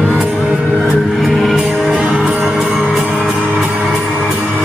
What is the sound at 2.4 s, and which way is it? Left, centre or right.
Music, centre.